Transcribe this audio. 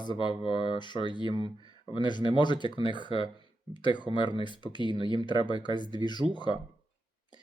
Що їм вони ж не можуть, як в них тихо, мирно і спокійно, їм треба якась двіжуха.